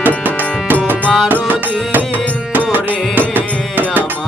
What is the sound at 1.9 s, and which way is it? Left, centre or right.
Music, right.